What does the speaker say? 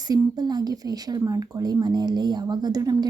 ಸಿಂಪಲ್ಲಾಗಿ ಫೇಶಿಯಲ್ ಮಾಡ್ಕೊಳ್ಳಿ ಮನೆಯಲ್ಲಿ. ಯಾವಾಗಾದರೂ ನಮಗೆ.